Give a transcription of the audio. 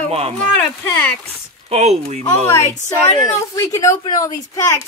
Mama. A lot of packs. Holy moly. All right, so I don't know if we can open all these packs.